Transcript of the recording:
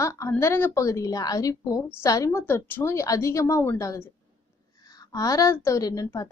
அந்தரங்க பகுதியில அரிப்பும் சரும தொற்றும் அதிகமா உண்டாகுது. ஆறாவது தவறு என்னன்னு பார்த்தா.